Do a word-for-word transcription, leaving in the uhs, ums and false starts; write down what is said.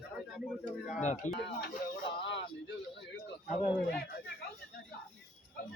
அதான் அதான்.